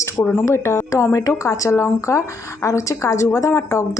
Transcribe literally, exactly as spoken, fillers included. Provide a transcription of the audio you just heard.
করে নেবো। এটা টমেটো, কাঁচা লঙ্কা আর হচ্ছে কাজু বাদাম আর টক।